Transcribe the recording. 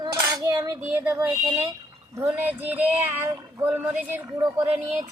আগে আমি দিয়ে দেবো এখানে ধনে জিরে আর গোলমরিচের গুঁড়ো করে নিয়েছি।